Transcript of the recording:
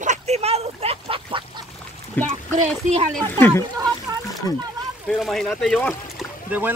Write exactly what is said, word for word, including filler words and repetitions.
Lastimado usted, papá. Ya crecí, alentado. Pero imagínate yo, de buena.